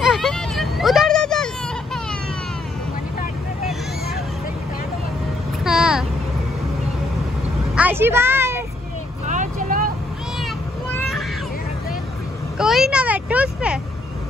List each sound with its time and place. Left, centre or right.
0.0 s vehicle: centre
5.6 s vehicle: centre
7.7 s a sound: centre
9.3 s vehicle: right
11.0 s a sound: centre
12.5 s vehicle: centre